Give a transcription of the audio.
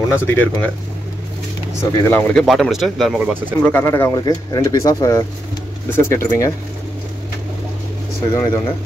ஒன்றா சுற்றிட்டே இருக்குங்க. So okay, இதெல்லாம் உங்களுக்கு பாட்டம் முடிச்சுட்டு thermocol box வச்சு. ப்ரோ கர்நாடகா உங்களுக்கு 2 piece of discuss கேட்டிருப்பீங்க. ஸோ இது ஒன்று, இது ஒன்று.